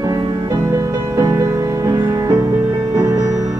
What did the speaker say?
(no speech)